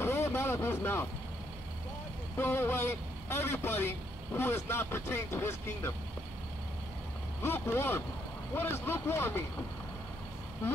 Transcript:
Throw him out of his mouth. Throw away everybody who is not pertaining to his kingdom. Lukewarm. What does lukewarm mean?